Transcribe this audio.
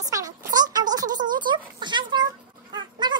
Spider-Man. Today, I will be introducing you to the Hasbro Marvel.